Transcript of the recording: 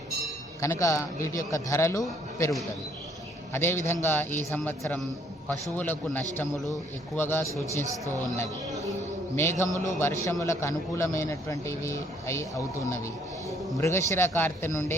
కనుక వీటి యొక్క ధరలు పెరుగుతుంది. అదేవిధంగా ఈ సంవత్సరం పశువులకు నష్టములు ఎక్కువగా సూచిస్తూ ఉన్నవి. మేఘములు వర్షములకు అనుకూలమైనటువంటివి అవుతున్నవి. మృగశిర కార్తె నుండే.